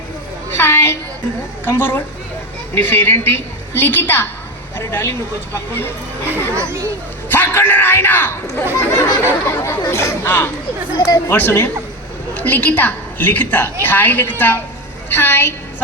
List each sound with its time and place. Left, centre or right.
0.5 s a sound: left
1.6 s a woman's voice: left
4.8 s a sound: left
5.5 s a woman's voice: left
6.3 s a child's voice: right
7.3 s a man's voice: left
9.0 s a sound: left
10.2 s a woman's voice: left
10.9 s speech: left
11.3 s a woman's voice: left